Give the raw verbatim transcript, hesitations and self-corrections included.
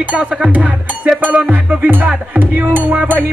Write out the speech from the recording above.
Calça cagada, cê falou na improvisada que o Luan vai rimar.